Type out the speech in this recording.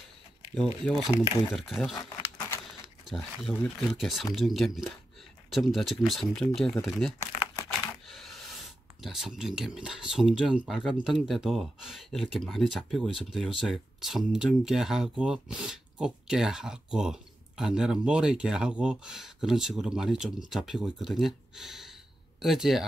요거 한번 보여드릴까요? 자, 여기 이렇게 삼중개입니다. 전부 다 지금 삼중개거든요. 자, 삼중개입니다. 송정 빨간 등대도 이렇게 많이 잡히고 있습니다. 요새 삼중개하고 꽃게하고, 내는 모래개하고 그런 식으로 많이 좀 잡히고 있거든요. 어제.